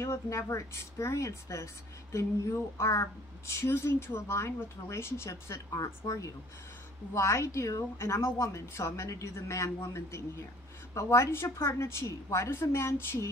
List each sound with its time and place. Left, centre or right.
0.0 s a woman's voice: left
11.8 s a woman's voice: left